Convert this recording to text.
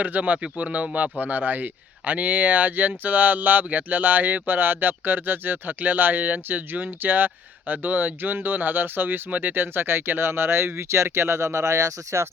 कर्जमाफी पूर्ण माफ होणार आहे. आणि ज्यांचा लाभ घेतलेला आहे पर अद्याप कर्जाचे थकलेला आहे, यांचे जून 2026मध्ये त्यांचा काय केला जाणार आहे, विचार केला जाणार आहे असं.